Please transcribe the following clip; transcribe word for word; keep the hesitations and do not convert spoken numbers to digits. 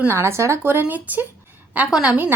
নাড়াচাড়া করে নিচ্ছি। এখন আমি।